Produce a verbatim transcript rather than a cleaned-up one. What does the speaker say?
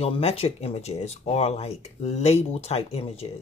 Geometric images or like label type images.